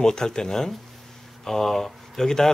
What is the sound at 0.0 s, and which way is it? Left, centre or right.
Speech, left.